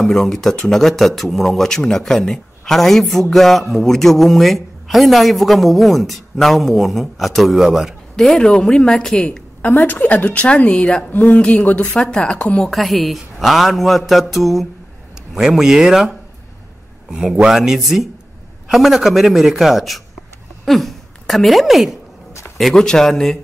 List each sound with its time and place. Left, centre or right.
0.0 s a man's voice: centre
8.2 s a woman's voice: centre
9.6 s speech: left
11.1 s speech: left
11.9 s a woman's voice: centre
12.6 s a man's voice: centre